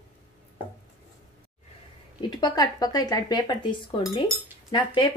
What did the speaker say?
ఇటుపక్క అటుపక్క ఇట్లాంటి పేపర్ తీసుకోండి. నాకు పేపర్.